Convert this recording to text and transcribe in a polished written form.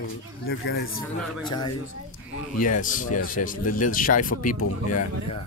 Little guys shy. Yes. Little shy for people, yeah. Yeah.